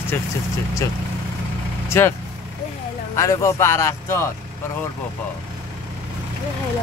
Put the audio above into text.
Çık, çık, çık, çık. Çık. Hani bu Bayraktar, bir hor bu.